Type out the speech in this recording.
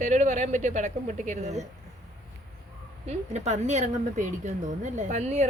വീട്ടുകാരോട് പറയാൻ പറ്റുമോ പടക്കം പൊട്ടിക്കരുതെന്ന്? പിന്നെ പന്നി ഇറങ്ങുമ്പോ പേടിക്കുമെന്ന് തോന്നുന്നല്ലേ? പന്നി.